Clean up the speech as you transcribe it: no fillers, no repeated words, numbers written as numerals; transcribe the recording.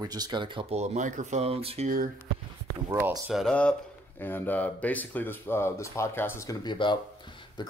We just got a couple of microphones here, and we're all set up. And basically, this podcast is going to be about the